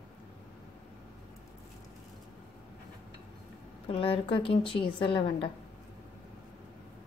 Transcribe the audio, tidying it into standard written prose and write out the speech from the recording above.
പിള്ളേർക്കൊക്കെ ചീസല്ലേ വേണ്ട.